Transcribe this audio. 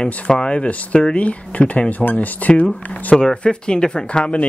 Times 5 is 30. 2 times 1 is 2. So there are 15 different combinations.